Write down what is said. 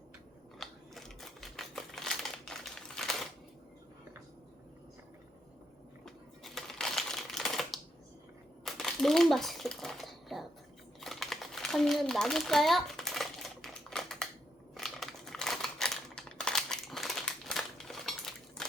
너무 맛있을 것 같아요, 여러분. 그러면 놔둘까요?